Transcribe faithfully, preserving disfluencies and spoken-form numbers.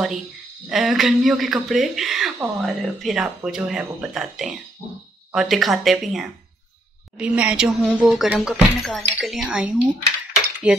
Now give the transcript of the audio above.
Sorry गर्मियों के कपड़े, और फिर आपको जो है वो बताते हैं और दिखाते भी हैं। अभी मैं जो हूँ वो गर्म कपड़े निकालने के लिए आई हूँ। ये।